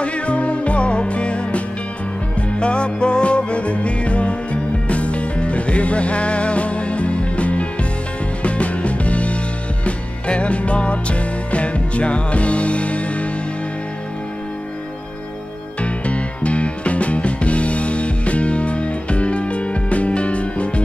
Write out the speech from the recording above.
Him walking up over the hill with Abraham and Martin and John.